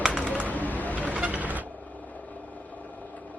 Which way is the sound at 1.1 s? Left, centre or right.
Right.